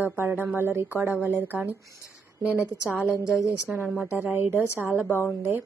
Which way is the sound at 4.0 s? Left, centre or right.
Right.